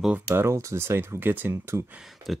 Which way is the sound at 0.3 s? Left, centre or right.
Right.